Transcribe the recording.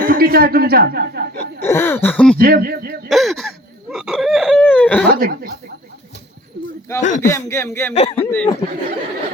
चुकीचं आहे तुमच्या जे Game game game game म्हणते.